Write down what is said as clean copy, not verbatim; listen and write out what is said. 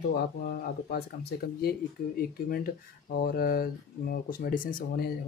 तो आपके पास कम से कम ये इक्विपमेंट और कुछ मेडिसिन होने।